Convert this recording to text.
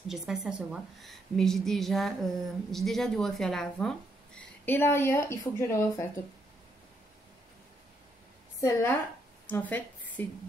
Je sais pas si ça se voit, mais j'ai déjà dû refaire l'avant. Et l'arrière, il faut que je le refasse. Donc, celle-là, en fait, c'est